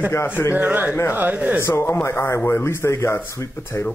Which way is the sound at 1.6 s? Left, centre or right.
Left.